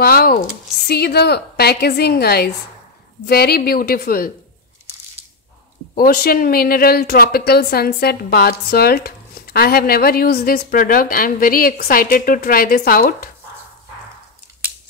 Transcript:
Wow, see the packaging guys, very beautiful. Ocean Mineral Tropical Sunset Bath Salt. I have never used this product. I am very excited to try this out.